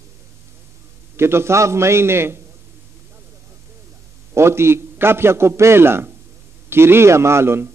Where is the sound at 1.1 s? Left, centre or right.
Right.